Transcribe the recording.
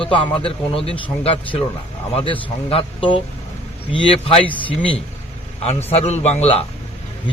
তো আমাদের কোনোদিন সংঘাত ছিল না। আমাদের সংঘাত তো পিএফআই, সিমি, আনসারুল বাংলা।